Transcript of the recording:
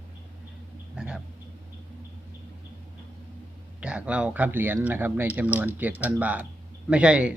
นะครับ จากเราคัดเหรียญนะครับ ในจำนวน 7,000 บาท ไม่ใช่